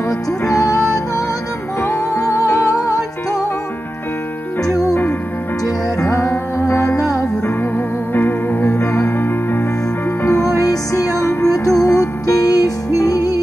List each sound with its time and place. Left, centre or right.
0.1 s music: left
1.8 s music: left
4.6 s music: left
5.9 s music: left
7.0 s music: left
7.7 s music: left
10.4 s music: left